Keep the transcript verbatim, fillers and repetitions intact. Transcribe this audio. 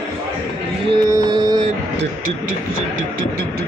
ये टिक टिक टिक टिक टिक टिक टिक।